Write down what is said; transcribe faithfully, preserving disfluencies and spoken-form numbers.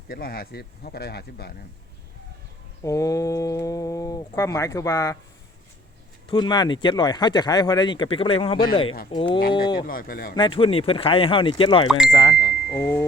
เจ็ดร้อยห้าสิบเขาก็ได้ห้าสิบบาทนะครับ โอ้ความหมายคือว่า ทุนมานี่เจ็ดร้อยเฮาจะขายเฮาได้นี่ก็เป็นกำไรของเฮาเบิดเลย ครับ โอ้ หลังจากเจ็ดร้อยไปแล้ว นายทุนนี่เพิ่นขายให้เฮานี่เจ็ดร้อยแม่นซะ ครับ โอ้